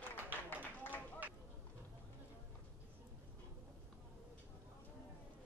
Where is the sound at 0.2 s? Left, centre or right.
Right.